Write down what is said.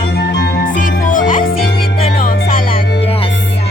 Seafood, seaweed ano, salad. Yes. Yeah.